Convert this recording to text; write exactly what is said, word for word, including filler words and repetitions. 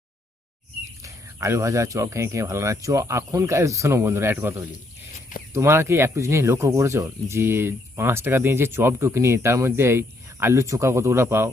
আলু ভাজা চপ খেয়ে খেয়ে ভালো না। চ এখনকার শোনো বন্ধুরা, একটা কথা বলি, তোমরা কি একটু জিনিস লক্ষ্য করেছো যে পাঁচ টাকা দিয়ে যে চপটো কিনি তার মধ্যে আলুর চোখা কতগুলো পাও?